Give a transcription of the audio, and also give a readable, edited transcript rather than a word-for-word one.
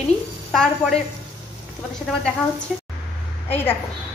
তারপরে তোমাদের সাথে আবার দেখা হচ্ছে। এই দেখো।